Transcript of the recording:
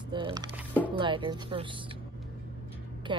The lighter first.